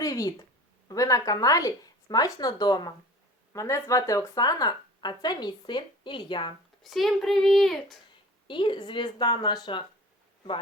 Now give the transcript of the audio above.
Привіт! Ви на каналі Смачно дома. Мене звати Оксана, а це мій син Ілля. Всім привіт! І звізда наша.